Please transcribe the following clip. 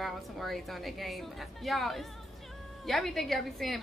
Tamari is on that game. Y'all be think y'all be seeing.